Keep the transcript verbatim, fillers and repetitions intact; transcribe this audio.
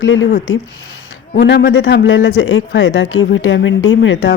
होती. उन्हामध्ये थांबलेल्याचा एक फायदा की व्हिटॅमिन डी मिळतं.